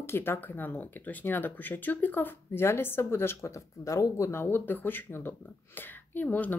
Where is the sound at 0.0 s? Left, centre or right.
Left.